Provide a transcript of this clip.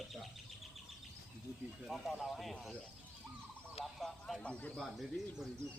อยู่ที่ เพราะพอเราให้อาหารเนี่ย ผู้รับก็ได้ความ อยู่บ้านเลยดิบ่ได้อยู่